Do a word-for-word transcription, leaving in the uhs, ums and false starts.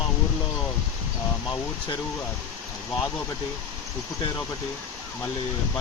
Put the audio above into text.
మా ఊర్లో ఆ, మా ఊరు చెరువు, వాగు ఒకటి, ఉప్పుటేరు ఒకటి, మళ్ళీ.